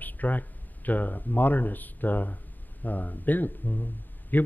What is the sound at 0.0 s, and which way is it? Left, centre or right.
A man's voice, left.